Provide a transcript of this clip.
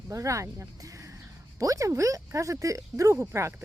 Бажання. Потім ви кажете другу практику.